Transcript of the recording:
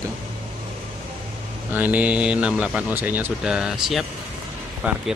Nah, ini 68 OC nya sudah siap parkir.